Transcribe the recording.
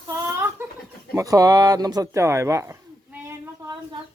มาขอนำสาวจ่อยบ่ แม่น มาขอนำสาว